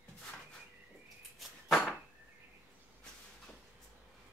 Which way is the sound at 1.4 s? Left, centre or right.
Centre.